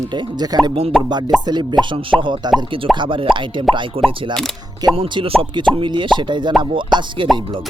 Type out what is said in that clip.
যেখানে বন্ধুর birthday celebration সহ তাদের কিছু খাবারের আইটেম ট্রাই করেছিলাম। কেমন ছিল সব কিছু মিলিয়ে সেটাই জানাবো আজকের এই ব্লগে।